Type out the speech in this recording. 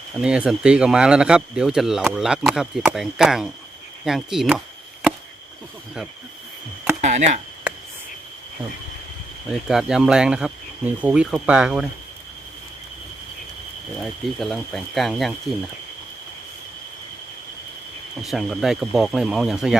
อันนี้ไอ้สันติก็มาแล้วนะครับ เดี๋ยวจะเหล่าลักนะครับ ที่แปลงก้าง ย่างจีนเนาะ นะครับ เนี่ย ครับ บรรยากาศยามแรงนะครับหนีโควิดเข้าป่าเขาเนี่ย เดี๋ยวไอ้ตีกำลังแปลงก้างย่างจีนนะครับ ไอ้ช่างก็ได้กระบอกเลยเมาอย่างสักอย่าง